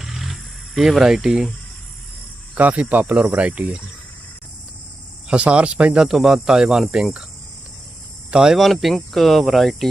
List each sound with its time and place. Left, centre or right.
0.0 s wild animals: centre
2.6 s speech: right
5.3 s speech: centre
8.3 s speech: centre